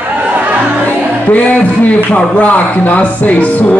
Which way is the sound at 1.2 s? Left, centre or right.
Left.